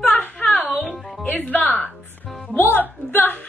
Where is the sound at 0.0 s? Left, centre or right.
Left.